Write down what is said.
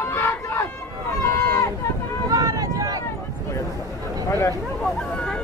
Hi there.